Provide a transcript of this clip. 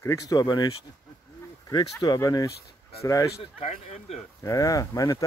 Kriegst du aber nicht. Kriegst du aber nicht. Es reicht. Kein Ende. Ja, meine.